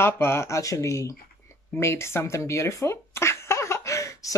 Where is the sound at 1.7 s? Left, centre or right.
Left.